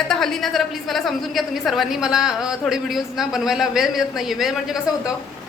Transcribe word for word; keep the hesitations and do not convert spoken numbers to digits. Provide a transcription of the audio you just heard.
आता हल्ली ना जरा प्लीज मला समजून घ्या तुम्ही सर्वांनी, मला अ, थोडे व्हिडिओज ना बनवायला वेळ मिळत नाही आहे. वेळ म्हणजे कसं होतं.